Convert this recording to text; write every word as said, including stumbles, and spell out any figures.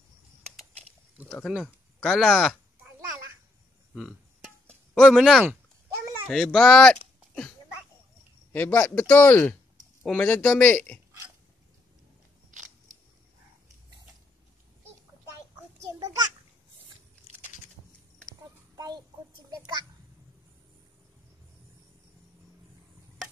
Oh, tak kena. Kalah. Kalah lah. Hmm. Oi, menang. Ya, menang. Hebat. Hebat. Hebat betul. Oh, macam tu ambil. Ikut tarik kucing begak. Tarik kucing begak.